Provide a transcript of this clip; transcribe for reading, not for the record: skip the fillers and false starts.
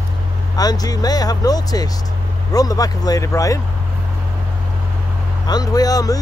And you may have noticed, we're on the back of Lady Brian, and we are